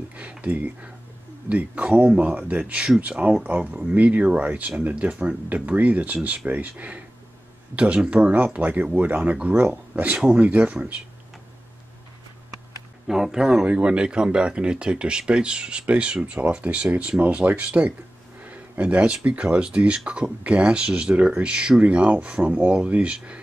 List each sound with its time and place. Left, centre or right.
0.1 s speech: right
13.0 s speech: centre
13.7 s speech: right
16.4 s speech: right
17.2 s speech: right
18.4 s a sound: right
19.2 s speech: right